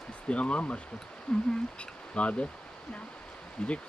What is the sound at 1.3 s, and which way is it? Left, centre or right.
Speech, centre.